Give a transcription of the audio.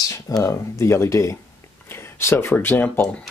the LED. So for example,